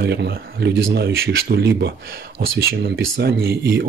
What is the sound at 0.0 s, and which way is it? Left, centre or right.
Speech, right.